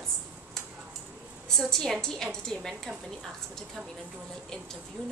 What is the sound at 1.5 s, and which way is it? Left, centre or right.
A woman's voice, centre.